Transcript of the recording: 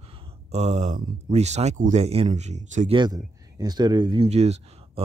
recycle that energy together instead of you just